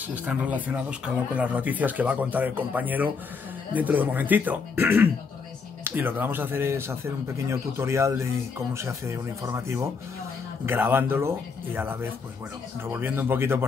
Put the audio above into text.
Están relacionados, claro, con las noticias que va a contar el compañero dentro de un momentito. Y lo que vamos a hacer es hacer un pequeño tutorial de cómo se hace un informativo, grabándolo y a la vez, pues bueno, revolviendo un poquito por